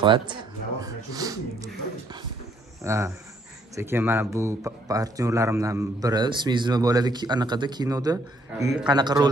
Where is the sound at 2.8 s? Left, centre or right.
Centre.